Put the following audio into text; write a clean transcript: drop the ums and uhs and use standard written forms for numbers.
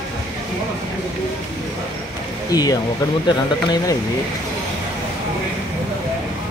ఈ ఒకటి ముందే రెండతనైందా ఇది.